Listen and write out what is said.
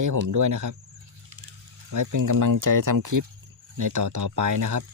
ให้ผมด้วยนะครับ ไว้เป็นกำลังใจทำคลิปในต่อไปนะครับ